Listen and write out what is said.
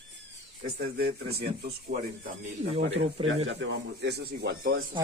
Esta es de 340.000 la pareja. Y otro premio. Ya te vamos, eso es igual, todas estas.